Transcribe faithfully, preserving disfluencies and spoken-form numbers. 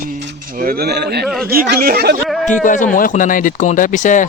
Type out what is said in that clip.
কি কৈ আছোঁ ময়ে শুনা নাই এডিট কৰোঁতে। পিছে।